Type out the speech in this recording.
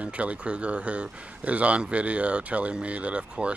Kelly Kruger, who is on video telling me that, of course,